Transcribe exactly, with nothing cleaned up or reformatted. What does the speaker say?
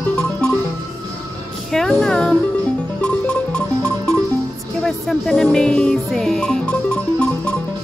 Come on. Let's give us something amazing.